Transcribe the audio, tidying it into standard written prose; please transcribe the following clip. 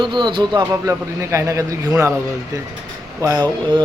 जो तो आपापल्या परीने काही ना काहीतरी घेऊन आला होता तिथे.